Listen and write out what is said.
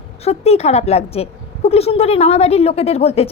সত্যিই খারাপ লাগছে। ফুকলি সুন্দরীর মামাবাড়ির লোকেদের বলতে।